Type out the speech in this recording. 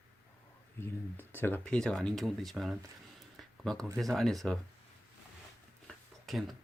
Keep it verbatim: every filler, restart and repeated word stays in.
여기는 제가 피해자가 아닌 경우도 있지만 그만큼 회사 안에서 폭행.